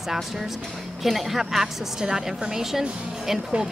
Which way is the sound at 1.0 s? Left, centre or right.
Centre.